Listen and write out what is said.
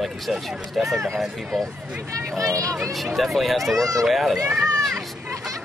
Like you said, she was definitely behind people, and she definitely has to work her way out of those. I mean, she's